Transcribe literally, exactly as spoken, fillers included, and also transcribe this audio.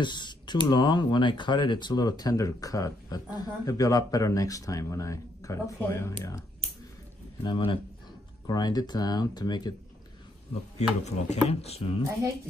It's too long. When I cut it, it's a little tender to cut, but Uh-huh. it'll be a lot better next time when I cut it for Okay. you. Yeah. And I'm gonna grind it down to make it look beautiful, okay? Soon. I hate to.